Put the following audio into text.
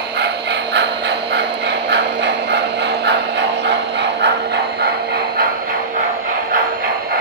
(no speech)